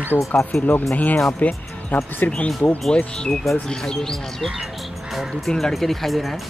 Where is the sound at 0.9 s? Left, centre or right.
Left.